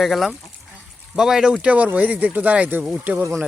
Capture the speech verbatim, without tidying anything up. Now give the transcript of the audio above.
গেলাম। বাবা, এটা উঠতে পারবো, এদিক দিয়ে একটু দাঁড়াইতে হইবো, উঠতে পারবো না।